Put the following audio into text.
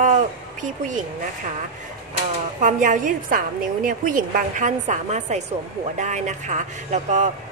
พี่ผู้หญิงนะคะ ความยาว 23 นิ้วเนี่ยผู้หญิงบางท่านสามารถใส่สวมหัวได้นะคะ แล้วก็